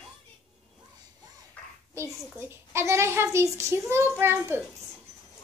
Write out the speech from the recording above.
Basically. And then I have these cute little brown boots.